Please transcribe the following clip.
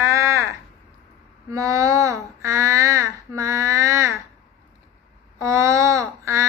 มอ อา มา อ อา